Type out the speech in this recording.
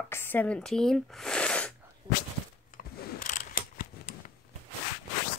17.